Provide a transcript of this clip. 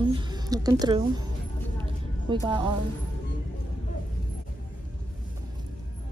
Looking through, we got our.